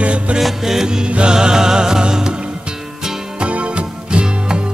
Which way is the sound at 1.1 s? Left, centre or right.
Right.